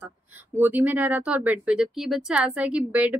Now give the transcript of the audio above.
था, गोदी में रह रहा था और बेड पे। जबकि ये बच्चा ऐसा है कि बेड